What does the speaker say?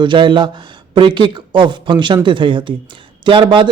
યોજાયેલા pre kick of ફંક્શનથી થઈ હતી. ત્યારબાદ.